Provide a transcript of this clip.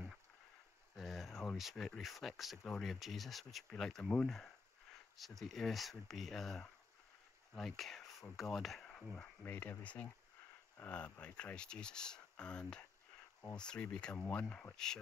The Holy Spirit reflects the glory of Jesus, which would be like the moon. So the earth would be like for God, who made everything by Christ Jesus, and all three become one, which